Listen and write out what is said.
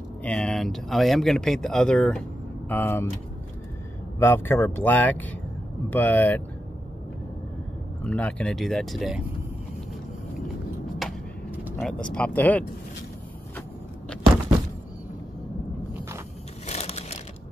And I am going to paint the other valve cover black, but I'm not going to do that today. All right, let's pop the hood.